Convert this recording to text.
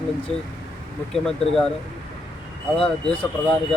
నుంచి ముఖ్యమంత్రి గారు, అలా దేశ ప్రధాని.